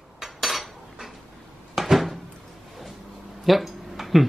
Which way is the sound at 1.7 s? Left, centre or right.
Centre.